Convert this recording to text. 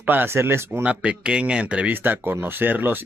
Para hacerles una pequeña entrevista, conocerlos.